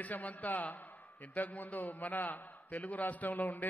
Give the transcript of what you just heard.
దేశమంతా ఇంతకుముందు మన తెలుగు రాష్ట్రంలో ఉండే.